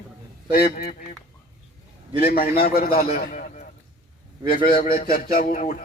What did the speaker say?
साहेब, गेले महिनाभर झालं वेगळ्या वेगळ्या चर्चा.